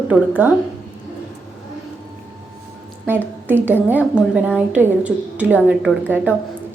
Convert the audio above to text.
ഇട്ട് കൊടുക്കുക. നിരത്തിയിട്ടങ്ങ് മുഴുവനായിട്ടും ഇതിന് ചുറ്റിലും അങ്ങ് ഇട്ട് കൊടുക്കുക കേട്ടോ.